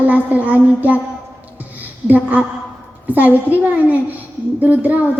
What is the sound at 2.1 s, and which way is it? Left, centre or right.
Speech, right.